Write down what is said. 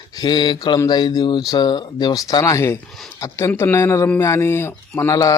हे कळमजाई देवीचं देवस्थान आहे. अत्यंत नयनरम्य आणि मनाला.